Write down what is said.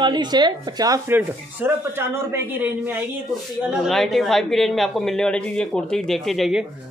40 से 50 प्रिंट। सिर्फ 95 रुपए की रेंज में आएगी ये कुर्ती, अलग 95 की रेंज में आपको मिलने वाली जी ये कुर्ती। देखते जाइए।